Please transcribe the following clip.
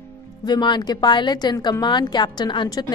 विमान के pilot in command captain Anchit ने।